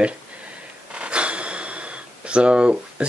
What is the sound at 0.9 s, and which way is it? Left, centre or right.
Speech, centre.